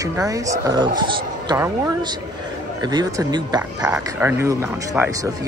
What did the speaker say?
Merchandise of Star Wars. I believe it's a new backpack, our new Loungefly. So if you